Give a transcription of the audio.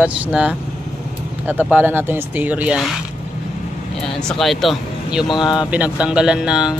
Clutch na tatapalan natin yung sticker yan. Yan, saka ito, yung mga pinagtanggalan ng